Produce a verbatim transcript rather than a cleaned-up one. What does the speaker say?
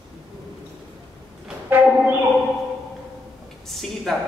See that.